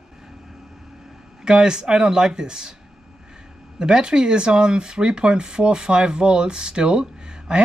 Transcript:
Guys, I don't like this. The battery is on 3.45 volts still. I